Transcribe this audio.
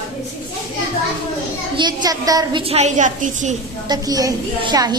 ये चद्दर बिछाई जाती थी, तकिए शाही।